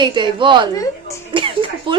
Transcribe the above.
এইটাই বল।